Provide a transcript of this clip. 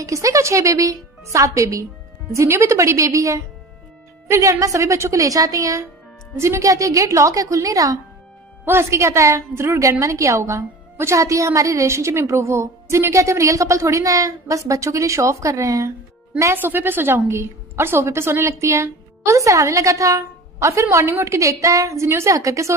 किसने कहा 6 baby? 7 baby. जिन्यू भी तो बड़ी बेबी है। फिर ग्रैंडमा सभी बच्चों को ले जाती हैं। जिन्यू कहती है गेट लॉक है, खुल नहीं रहा। वो हंस के कहता है जरूर ग्रैंडमा ने किया होगा, वो चाहती है हमारी रिलेशनशिप इंप्रूव हो। जिन्यू कहते हैं हम रियल कपल थोड़ी ना है, बस बच्चों के लिए शो ऑफ कर रहे हैं। मैं सोफे पे सो जाऊंगी। और सोफे पे सोने लगती है। उसे सराहने लगा था और फिर मॉर्निंग में उठ के देखता है जिन्यू से हक करके सो।